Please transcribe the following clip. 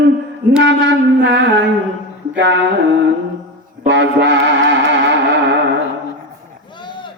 নানান নাই গান বাজা।